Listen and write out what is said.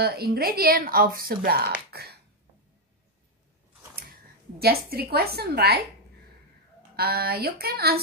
Ingredient of seblak. Just three questions, right? You can answer.